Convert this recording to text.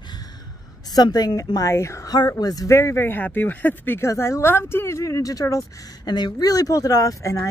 Something my heart was very, very happy with because I love Teenage Mutant Ninja Turtles and they really pulled it off, and I